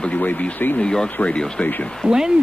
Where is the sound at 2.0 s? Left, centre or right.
Centre.